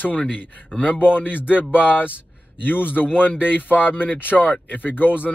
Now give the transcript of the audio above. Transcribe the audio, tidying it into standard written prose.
Opportunity. Remember, on these dip buys, use the 1 day 5-minute chart. If it goes in